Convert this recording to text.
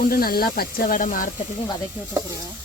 பூண்டு நல்லா பச்சை வடை மாறத்துக்கும் வதக்கி விட்டுக்குருவோம்.